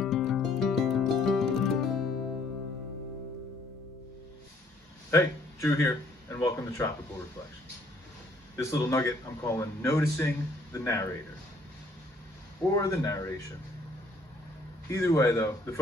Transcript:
Hey, Drew here, and welcome to Tropical Reflections. This little nugget I'm calling Noticing the Narrator, or the Narration. Either way, though, the